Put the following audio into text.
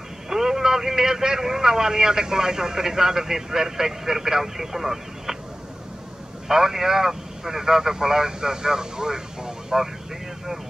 Gol 9601, na linha decolagem autorizada, vento 070 graus 5 nós. Ao alinhar, autorizada a decolagem da 02, Gol 9601.